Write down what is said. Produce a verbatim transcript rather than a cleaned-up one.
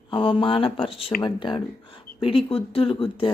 అవమానపరచబడ్డాడు, పిడిగుద్దులు గుద్దారు.